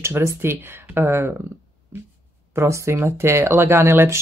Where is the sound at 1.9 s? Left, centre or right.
Right.